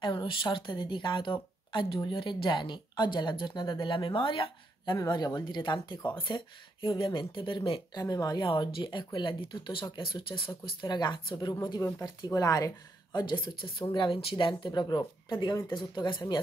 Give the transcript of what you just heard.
È uno short dedicato a Giulio Regeni. Oggi è la giornata della memoria, la memoria vuol dire tante cose e ovviamente per me la memoria oggi è quella di tutto ciò che è successo a questo ragazzo per un motivo in particolare. Oggi è successo un grave incidente proprio praticamente sotto casa mia.